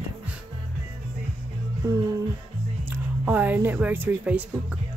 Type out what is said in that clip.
I networked through Facebook.